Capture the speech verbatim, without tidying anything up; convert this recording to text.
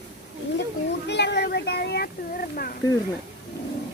ഇതിന്റെ കൂട്ടിലങ്ങനെ വിട്ടാ തീർന്ന. തീർന്ന്.